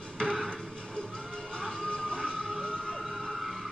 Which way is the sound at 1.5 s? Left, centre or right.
Left.